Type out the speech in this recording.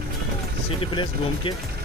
City place घूम के।